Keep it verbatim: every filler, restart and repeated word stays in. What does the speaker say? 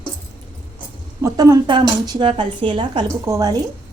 మొత్తం అంతా మంచిగా కలిసేలా కలుపుకోవాలి.